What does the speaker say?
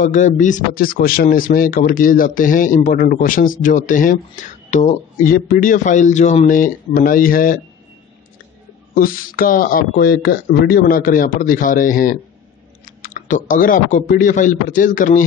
20-25 question इसमें cover किए जाते हैं, इंपॉर्टेंट क्वेश्चंस जो होते हैं। तो ये PDF file जो हमने बनाई है उसका आपको एक वीडियो बनाकर यहाँ पर दिखा रहे हैं। तो अगर आपको PDF file purchase करनी